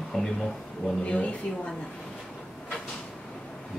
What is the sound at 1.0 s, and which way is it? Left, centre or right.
Speech, left.